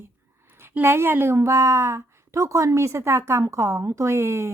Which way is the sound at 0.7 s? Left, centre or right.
Right.